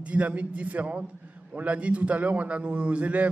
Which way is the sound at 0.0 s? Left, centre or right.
Right.